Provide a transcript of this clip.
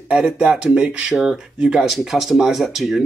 Edit that to make sure you guys can customize that to your